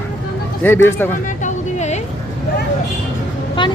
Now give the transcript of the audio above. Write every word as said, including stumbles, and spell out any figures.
यही व्यवस्थामा।